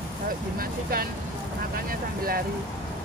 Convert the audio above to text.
Kalau dimatikan makannya sambil lari.